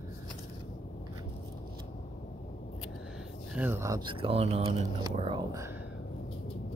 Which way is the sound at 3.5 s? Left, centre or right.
Centre.